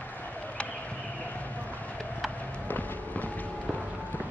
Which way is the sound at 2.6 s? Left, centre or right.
Left.